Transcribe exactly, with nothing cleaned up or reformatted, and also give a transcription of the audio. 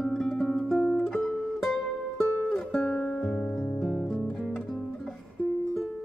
(no speech)